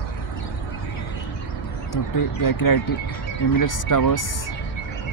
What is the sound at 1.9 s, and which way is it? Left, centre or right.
Speech, left.